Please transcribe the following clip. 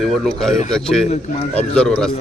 निवडणूक आयोगाचे ऑब्झर्वर.